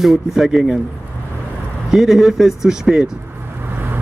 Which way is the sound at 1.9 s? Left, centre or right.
Centre.